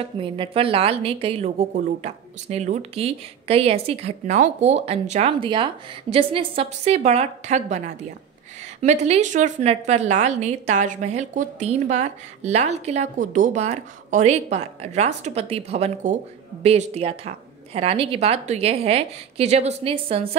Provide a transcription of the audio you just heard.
में नटवर लाल ने कई लोगों को लूटा। उसने लूट की कई ऐसी घटनाओं को अंजाम दिया जिसने सबसे बड़ा ठग बना दिया। मिथिलेश उर्फ नटवर लाल ने ताजमहल को 3 बार, लाल किला को 2 बार और 1 बार राष्ट्रपति भवन को बेच दिया था। हैरानी की बात तो यह है कि जब उसने संसद